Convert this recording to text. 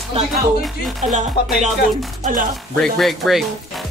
Takbo. Ala, Patay ka. Ala. Break, break, break.